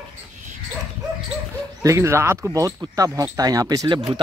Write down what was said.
लेकिन रात को बहुत कुत्ता भौंकता है यहाँ पे, इसलिए भूता।